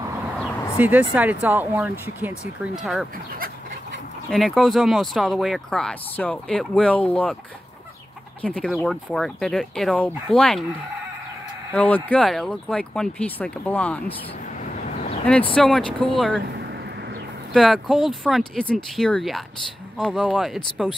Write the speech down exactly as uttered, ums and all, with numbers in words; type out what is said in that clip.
See this side, it's all orange. You can't see green tarp. And it goes almost all the way across. So it will look, can't think of the word for it, but it, it'll blend. It'll look good. It'll look like one piece, like it belongs. And it's so much cooler. The cold front isn't here yet, although uh, it's supposed